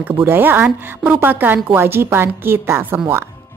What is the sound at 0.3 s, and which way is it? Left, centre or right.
A woman's voice, right.